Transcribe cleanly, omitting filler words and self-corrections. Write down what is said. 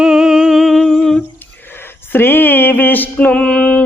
శ్రీ విష్ణుం.